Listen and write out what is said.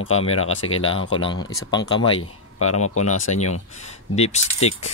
Camera kasi kailangan ko ng isa pang kamay para mapunasan yung dipstick.